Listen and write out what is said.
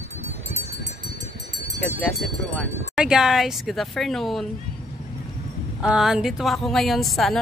God bless everyone. Hi guys, good afternoon. Andito ako ngayon sa ano.